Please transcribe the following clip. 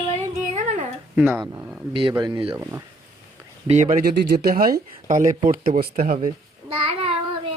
দিয়ে যাবে না? না না না, বিয়ে বাড়ি নিয়ে যাব না। বিয়ে বাড়ি যদি যেতে হয় তাহলে পড়তে বসতে হবে। দাঁড়া হবে।